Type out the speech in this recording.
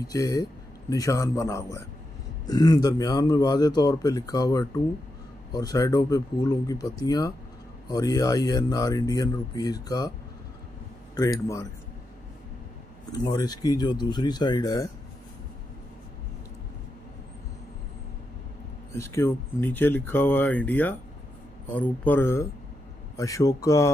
नीचे निशान बना हुआ है। दरमियान में वाज़े तौर पे लिखा हुआ है 2 और साइडों पे फूलों की पत्तियां और ये INR Indian rupees का ट्रेडमार्क। और इसकी जो दूसरी साइड है इसके नीचे लिखा हुआ है इंडिया और ऊपर अशोका।